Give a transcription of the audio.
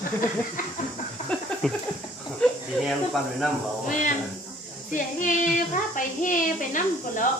สิแฮงปั้นไว้นำเอา แม่น เสียแห่พาไปแห่ไปนำพุ่นแล้ว